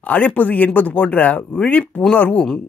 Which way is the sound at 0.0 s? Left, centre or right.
Left.